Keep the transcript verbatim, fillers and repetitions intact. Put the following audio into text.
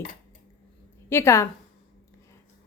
ఇక.